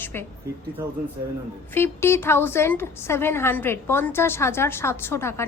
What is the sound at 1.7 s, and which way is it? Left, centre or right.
A woman's voice, centre.